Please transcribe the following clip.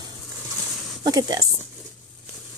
Look at this.